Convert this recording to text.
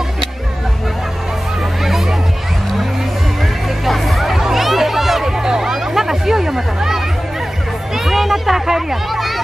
なんかしようよ、また。いつになったら帰るやろ。